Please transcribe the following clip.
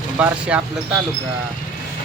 बार्शी आपलं तालुका.